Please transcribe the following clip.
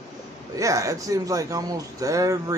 But yeah, it seems like almost every